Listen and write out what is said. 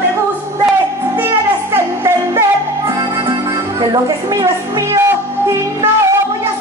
Te guste, tienes que entender que lo que es mío es mío y no voy a